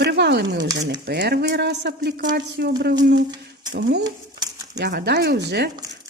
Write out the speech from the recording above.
Обривали ми вже не перший раз аплікацію обривну, тому, я гадаю, вже